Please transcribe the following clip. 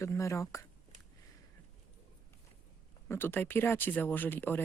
Rok. No tutaj piraci założyli.